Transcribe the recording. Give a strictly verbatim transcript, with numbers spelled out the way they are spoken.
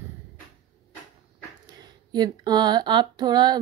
ये आ, आप थोड़ा।